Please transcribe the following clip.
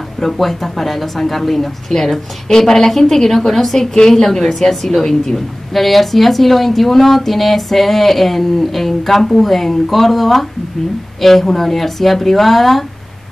Propuestas para los sancarlinos. Claro. Para la gente que no conoce, ¿qué es la Universidad Siglo XXI? La Universidad Siglo XXI tiene sede en campus en Córdoba. Es una universidad privada.